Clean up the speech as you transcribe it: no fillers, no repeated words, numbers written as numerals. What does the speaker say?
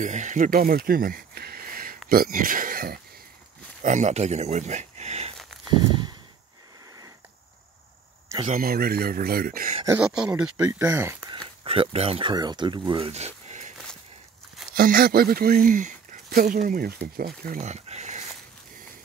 It looked almost human, but I'm not taking it with me, because I'm already overloaded. As I follow this beat down, trip down trail through the woods, I'm halfway between Pelzer and Williamston, South Carolina.